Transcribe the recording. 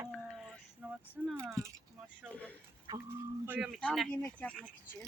Şuna baksana. Maşallah. Koyuyorum içine. Tam yemek yapmak için.